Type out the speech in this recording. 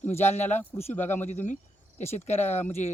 तुम्ही जालन्याला कृषी विभागामध्ये तुम्ही त्या शेतकऱ्या म्हणजे.